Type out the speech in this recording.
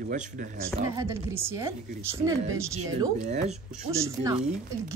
شفنا هذا ال gris ciel، شفنا البيج ديالو، البيج، وشفنا ال gris.